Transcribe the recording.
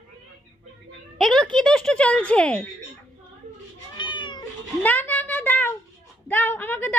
এগুলো কি দুষ্টু চলছে? না না না, দাও দাও আমাকে দাও।